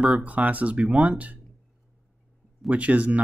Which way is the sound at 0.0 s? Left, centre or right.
Right.